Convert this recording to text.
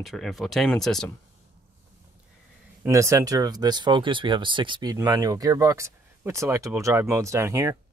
Infotainment system. In the center of this Focus, we have a 6-speed manual gearbox with selectable drive modes down here.